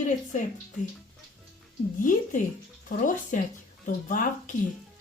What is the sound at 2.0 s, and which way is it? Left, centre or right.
Speech, left.